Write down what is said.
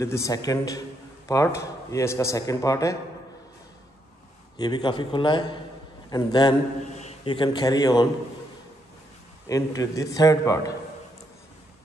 The second part, ये इसका second part है, ये भी काफ़ी खुला है। And then you can carry on into the third part.